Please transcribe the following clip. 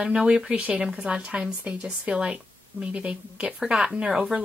Let them know we appreciate them, because a lot of times they just feel like maybe they get forgotten or overlooked.